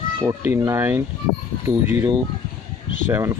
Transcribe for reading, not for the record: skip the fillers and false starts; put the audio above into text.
49 20 7.